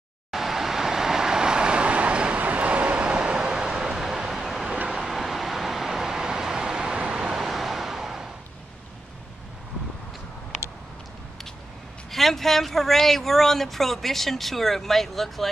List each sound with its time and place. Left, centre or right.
0.3 s vehicle: centre
12.1 s speech: centre